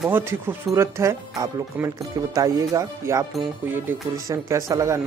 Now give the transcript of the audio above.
बहुत ही खूबसूरत है। आप लोग कमेंट करके बताइएगा कि आप लोगों को ये डेकोरेशन कैसा लगा।